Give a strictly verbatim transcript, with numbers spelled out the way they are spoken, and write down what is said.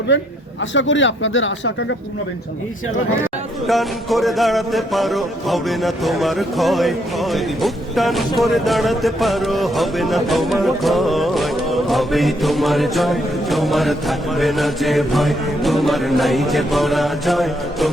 করবেন। আশা করি আপনাদের আশা আকাঙ্ক্ষা পূর্ণ হবে ইনশাল্লাহ। টান করে দাঁড়াতে পারো, হবে না তোমার ক্ষয়। যদি বুক টান করে দাঁড়াতে পারো, হবে না তোমার ক্ষয়। হবেই তোমার জয়, তোমার থাকবে না যে ভয়, তোমার নাই যে পরাজয়।